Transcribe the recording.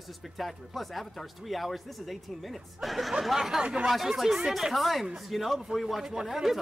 This is spectacular. Plus, Avatar's 3 hours. This is 18 minutes. Wow. You can watch this like 6 times, you know, before you watch one Avatar.